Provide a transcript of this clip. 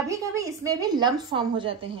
कभी कभी इसमें भी लम्प्स फॉर्म हो जाते हैं।